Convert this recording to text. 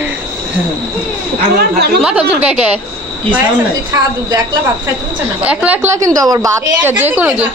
মাথা চুলকায় কে? একলা একলা কিন্তু আবার ভাত যে কোনো।